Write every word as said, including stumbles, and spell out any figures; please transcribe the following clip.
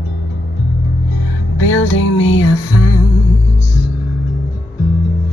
Building me a fence.